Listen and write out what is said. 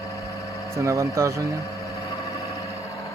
Це навантаження.